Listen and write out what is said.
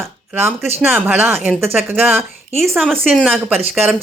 రామకృష్ణ భళ, ఎంత చక్కగా ఈ సమస్యను నాకు పరిష్కారం.